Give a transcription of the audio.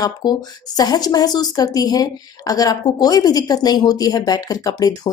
आपको सहज महसूस करती हैं, अगर आपको कोई भी दिक्कत नहीं होती है बैठकर कपड़े धोने।